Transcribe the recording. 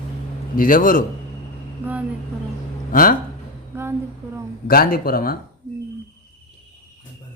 నీదెవరు? గాంధీపురం. ఆ? గాంధీపురం. గాంధీపురమా?